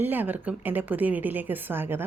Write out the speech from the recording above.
എല്ലാവർക്കും എന്റെ പുതിയ വീഡിയോയിലേക്ക് സ്വാഗതം.